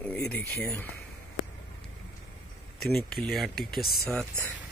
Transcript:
ये देखिए इतनी क्लियरिटी के साथ।